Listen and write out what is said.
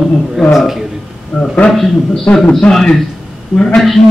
Were executed. Corruption of a certain size were actually.